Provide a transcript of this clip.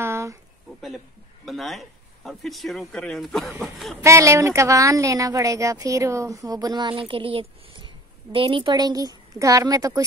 हाँ। वो पहले बनाए और फिर शुरू करें उनको। पहले उनका वान लेना पड़ेगा, फिर वो बनवाने के लिए देनी पड़ेगी। घर में तो कुछ।